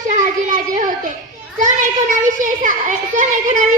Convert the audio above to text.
शहाजीराजे होते. सन 1900.